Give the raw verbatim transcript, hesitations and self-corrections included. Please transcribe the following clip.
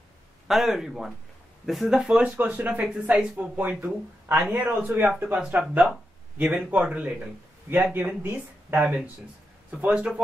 Hello everyone, this is the first question of exercise four point two, and here also we have to construct the given quadrilateral. We are given these dimensions. So first of all,